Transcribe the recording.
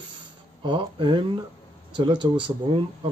FAN 73.